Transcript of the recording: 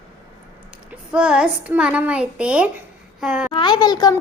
First మనమైతే hi, welcome.